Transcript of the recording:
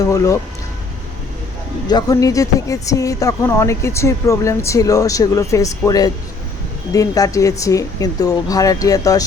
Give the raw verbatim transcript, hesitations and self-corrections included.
হলো। যখন নিজে থেকেছি তখন অনেক কিছুই প্রবলেম ছিল, সেগুলো ফেস করে দিন কাটিয়েছি, কিন্তু ভাড়াটিয়া তো আর।